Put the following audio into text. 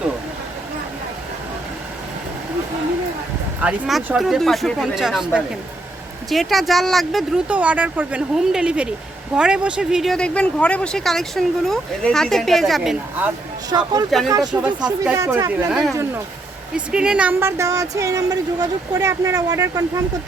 আর মাত্র 250। দেখেন, যেটা যার লাগবে দ্রুত অর্ডার করবেন, হোম ডেলিভারি। ঘরে বসে ভিডিও দেখবেন, ঘরে বসে কালেকশনগুলো হাতে পেয়ে যাবেন। সকল প্রকার সুযোগ সুবিধা আছে আপনাদের জন্য। স্ক্রিনে নাম্বার দেওয়া আছে, এই নাম্বারে যোগাযোগ করে আপনারা অর্ডার কনফার্ম করতে।